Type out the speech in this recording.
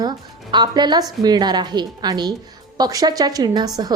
आपल्यालाच मिळणार आहे आणि पक्षाच्या चिन्हासह.